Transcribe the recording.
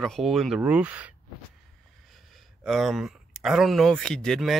A hole in the roof. I don't know if he did manage.